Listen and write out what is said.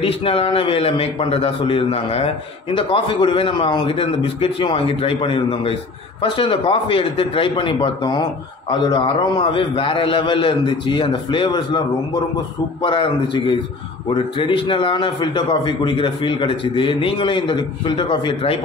ட்ரெடிஷ்னலான வேலை மேக் பண்ணுறதா சொல்லியிருந்தாங்க. இந்த காஃபி கூடவே நம்ம அவங்ககிட்ட இந்த பிஸ்கெட்ஸையும் வாங்கி ட்ரை பண்ணியிருந்தோம் கைஸ். ஃபஸ்ட்டு இந்த காஃபி எடுத்து ட்ரை பண்ணி பார்த்தோம். அதோட அரோமாவே வேறு லெவலில் இருந்துச்சு. அந்த ஃப்ளேவர்ஸ்லாம் ரொம்ப ரொம்ப சூப்பராக இருந்துச்சு கைஸ். ஒரு ட்ரெடிஷ்னலான ஃபில்டர் காஃபி குடிக்கிற ஃபீல் கிடச்சிது. நீங்களும் இந்த ஃபில்டர் காஃபியை ட்ரை.